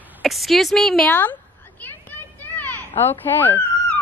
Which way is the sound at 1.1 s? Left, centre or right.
Left.